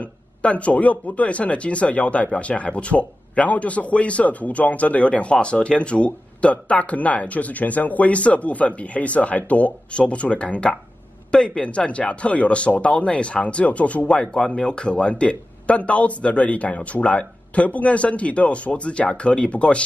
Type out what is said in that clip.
但左右不对称的金色腰带表现还不错。然后就是灰色涂装，真的有点画蛇添足的 Dark Knight 却是全身灰色部分比黑色还多，说不出的尴尬。被贬战甲特有的手刀内藏，只有做出外观，没有可玩点，但刀子的锐利感有出来。腿部跟身体都有锁子甲颗粒，不够。